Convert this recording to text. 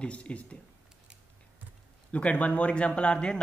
This is there. Look at one more example are there.